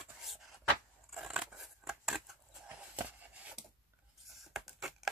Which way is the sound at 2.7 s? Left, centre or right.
Right.